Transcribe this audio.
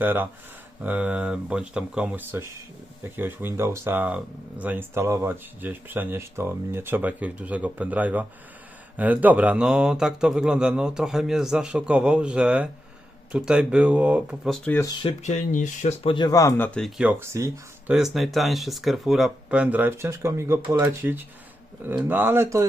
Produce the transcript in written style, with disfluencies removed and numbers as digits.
Bądź tam komuś coś, jakiegoś Windowsa zainstalować, gdzieś przenieść, to nie trzeba jakiegoś dużego pendrive'a. Dobra, no tak to wygląda. No trochę mnie zaszokował, że tutaj było, po prostu jest szybciej, niż się spodziewałem na tej Kioxii. To jest najtańszy z Carrefoura pendrive, ciężko mi go polecić, no ale to